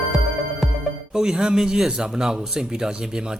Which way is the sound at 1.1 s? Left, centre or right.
Centre.